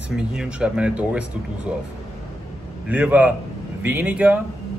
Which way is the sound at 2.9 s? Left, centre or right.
Centre.